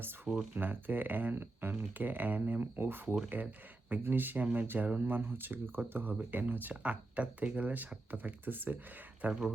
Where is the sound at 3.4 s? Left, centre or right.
Right.